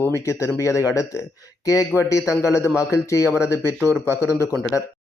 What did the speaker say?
பூமிக்கு திரும்பியதை அடுத்து கேக் வெட்டி தங்களது மகிழ்ச்சியை அவரது பெற்றோர் பகிர்ந்து கொண்டனர்.